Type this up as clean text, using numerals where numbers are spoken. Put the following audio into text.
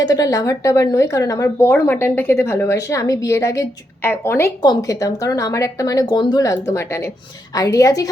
এতটা লাভার টাভার নই, কারণ আমার বর মাটনটা খেতে ভালোবাসে। আমি বিয়ের আগে অনেক কম খেতাম, কারণ আমার একটা মানে গন্ধ লাগতো মাটনে। আর রেয়াজি।